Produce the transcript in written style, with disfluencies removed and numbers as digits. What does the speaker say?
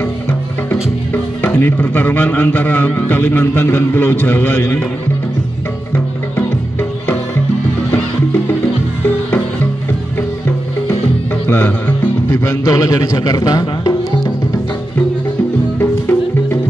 Ini pertarungan antara Kalimantan dan Pulau Jawa ini. Lah, dibantu oleh dari Jakarta.